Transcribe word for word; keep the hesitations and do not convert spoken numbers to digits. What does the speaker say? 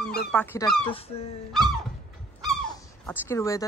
সুন্দর পাখি ডাকতেছে। আজকের ওয়েদার।